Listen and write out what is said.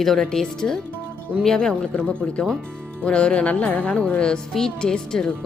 இதோட டேஸ்ட்டு உண்மையாகவே அவங்களுக்கு ரொம்ப பிடிக்கும். ஒரு ஒரு நல்ல அழகான ஒரு ஸ்வீட் டேஸ்ட் இருக்கும்.